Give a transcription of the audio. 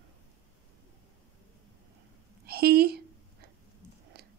He.